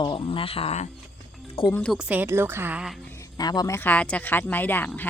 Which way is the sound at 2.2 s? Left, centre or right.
Right.